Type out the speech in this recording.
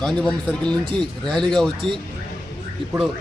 Gandhibomma circle నుంచి ర్యాలీగా వచ్చి ఇప్పుడు.